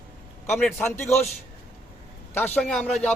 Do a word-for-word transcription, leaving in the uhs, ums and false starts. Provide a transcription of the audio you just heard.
Comrade শান্তি ঘোষ, তার সঙ্গে আমরা যাব।